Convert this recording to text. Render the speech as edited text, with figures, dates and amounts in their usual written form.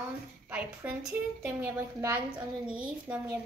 By printed. Then we have like magnets underneath. Then we have